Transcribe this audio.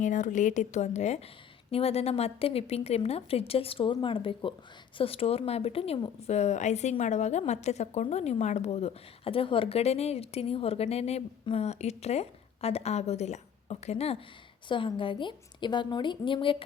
ಏನಾದ್ರು ಲೇಟ್ ಇತ್ತು ಅಂದರೆ ನೀವು ಅದನ್ನು ಮತ್ತೆ ವಿಪ್ಪಿಂಗ್ ಕ್ರೀಮ್ನ ಫ್ರಿಜ್ಜಲ್ಲಿ ಸ್ಟೋರ್ ಮಾಡಬೇಕು. ಸೊ ಸ್ಟೋರ್ ಮಾಡಿಬಿಟ್ಟು ನೀವು ಐಸಿಂಗ್ ಮಾಡುವಾಗ ಮತ್ತೆ ತಕ್ಕೊಂಡು ನೀವು ಮಾಡ್ಬೋದು. ಆದರೆ ಹೊರಗಡೆನೇ ಇಡ್ತೀನಿ, ಹೊರಗಡೆನೇ ಇಟ್ಟರೆ ಅದು ಆಗೋದಿಲ್ಲ, ಓಕೆನಾ? ಸೊ ಹಾಗಾಗಿ ಇವಾಗ ನೋಡಿ ನಿಮಗೆ.